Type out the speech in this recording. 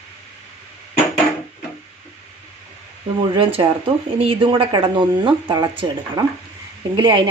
ഇത് മുഴുവൻ ചേർത്തു. ഇനി ഇതും കൂടെ കിടന്നൊന്ന് തിളച്ചെടുക്കണം, എങ്കിലേ അതിന്.